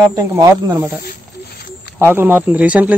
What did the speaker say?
కాబట్టి ఇంకా మారుతుంది అనమాట, ఆకులు మారుతుంది. రీసెంట్లీ.